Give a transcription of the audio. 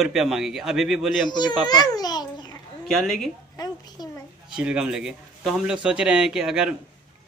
रुपया मांगेगी। अभी भी बोली हमको कि पापा क्या लेगी, चिलगम लेगी। तो हम लोग सोच रहे हैं कि अगर।